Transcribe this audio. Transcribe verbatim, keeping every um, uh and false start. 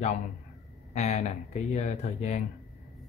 Dòng A nè, cái thời gian.